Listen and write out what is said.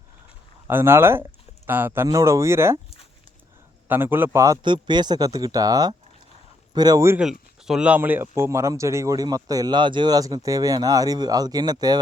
அதனால் தன்னோட உயிரை தனக்குள்ளே பார்த்து பேச கற்றுக்கிட்டா பிற உயிர்கள் சொல்லாமலே, அப்போது மரம் செடி கொடி மற்ற எல்லா ஜீவராசிக்கும் தேவையான அறிவு, அதுக்கு என்ன தேவை?